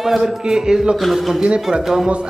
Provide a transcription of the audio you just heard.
Para ver qué es lo que nos contiene, por acá vamos